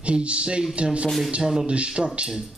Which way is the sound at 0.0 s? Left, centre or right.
Right.